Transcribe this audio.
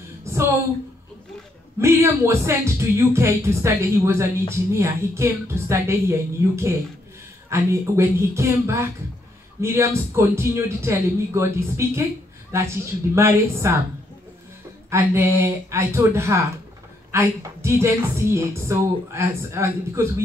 So Miriam was sent to UK to study. He was an engineer. He came to study here in UK. And when he came back, Miriam continued telling me God is speaking, that she should marry Sam. And I told her I didn't see it. So because we